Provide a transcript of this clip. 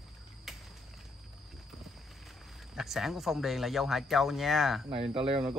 Đặc sản của Phong Điền là dâu Hạ Châu nha. Cái này người ta leo nó.